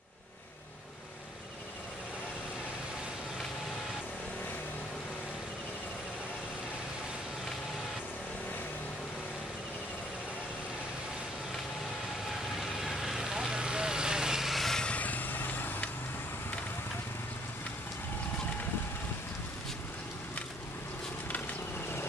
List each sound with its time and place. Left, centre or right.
12.3 s vehicle: centre
14.9 s vehicle: left